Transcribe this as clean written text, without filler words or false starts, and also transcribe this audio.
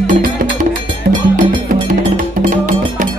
(no speech)